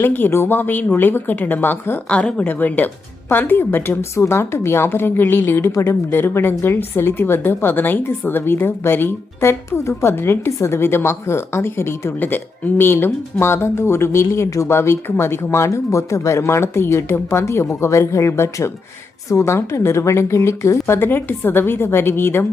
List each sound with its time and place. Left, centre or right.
0.0 s a woman's voice: left
2.0 s a woman's voice: centre; by 5.7 s left
5.7 s speech: left
6.1 s a woman's voice: left